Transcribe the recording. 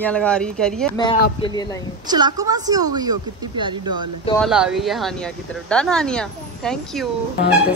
लगा रही है, कह रही है मैं आपके लिए लाई हूँ। चलाको मासी हो गई हो, कितनी प्यारी डॉल है। डॉल आ गई है हानिया की तरफ। Done Hania, thank you.